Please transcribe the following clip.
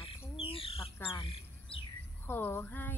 ทุกประการ ขอให้